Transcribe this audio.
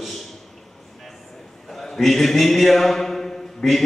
Be it in India, be it